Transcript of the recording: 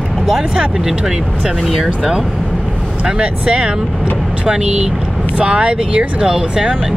A lot has happened in 27 years though. I met Sam 25 years ago. Sam